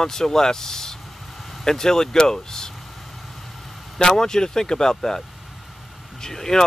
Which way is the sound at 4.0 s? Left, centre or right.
Centre.